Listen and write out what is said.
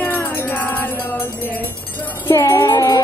Και.